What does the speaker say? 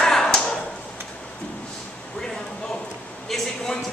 Now, we're going to have a vote. Is it going to